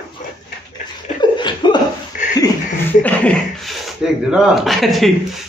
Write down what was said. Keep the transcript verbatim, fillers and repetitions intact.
ठीक है ना? ठीक।